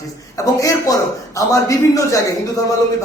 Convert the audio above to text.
এবং এরপরও আমার বিভিন্ন জায়গায় হিন্দু ধর্মাবলম্বী।